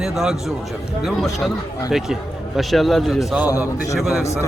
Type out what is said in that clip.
Daha güzel olacak. Değil mi başkanım? Peki. Başarılar diliyoruz. Sağ olun abi. Teşekkür ederiz sana.